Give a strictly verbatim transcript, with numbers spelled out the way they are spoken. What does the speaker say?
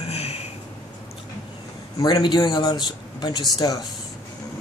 And we're gonna be doing a lot of, a bunch of stuff.